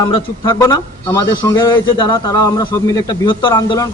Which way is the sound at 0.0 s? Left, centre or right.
Left.